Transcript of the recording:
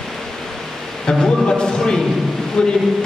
'n Boom wat groei oor die